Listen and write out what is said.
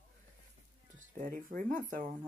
Just about every month they were on.